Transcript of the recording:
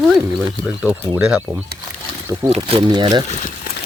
ย นี่เบิ่งตัวผู้เด้อครับผม ตัวผู้กับตัวเมียเด้อ